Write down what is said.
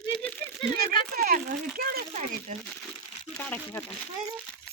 वेगळीच आहे अगं, हे केवढ्या साडी आहेत? काढा की हो का.